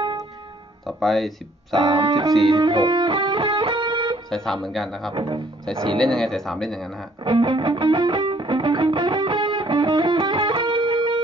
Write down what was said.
ต่อไป13 14 16สาย3เหมือนกันนะครับสาย4เล่นยังไงสาย3เล่นอย่างนั้นนะฮะ